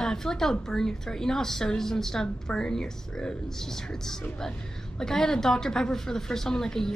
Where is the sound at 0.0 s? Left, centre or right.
Centre.